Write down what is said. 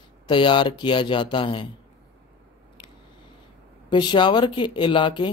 तैयार किया जाता है। पेशावर के इलाके।